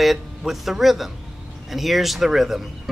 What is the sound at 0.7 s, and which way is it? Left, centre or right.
Speech, centre.